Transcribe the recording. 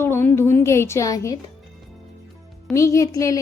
तोडून धुवून घ्यायचे आहेत. मी घेतलेले.